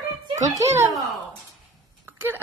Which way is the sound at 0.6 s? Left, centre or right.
Right.